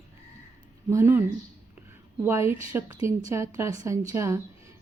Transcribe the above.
म्हणून वाईट शक्तींच्या त्रासांच्या.